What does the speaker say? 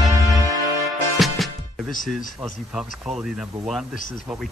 This is Aussie Pumps quality number one. This is what we